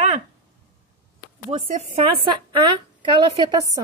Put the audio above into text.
Você faça a calafetação.